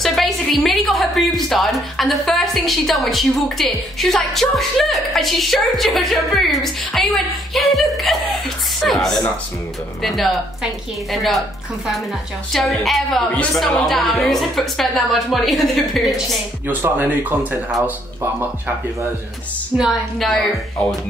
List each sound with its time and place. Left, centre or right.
0.0 s a woman's voice: centre
16.6 s speech: right
19.8 s a woman's voice: centre